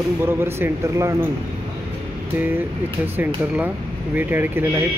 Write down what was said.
बरोबर सेंटरला आणून ते इथं सेंटरला वेट ॲड केलेलं आहे.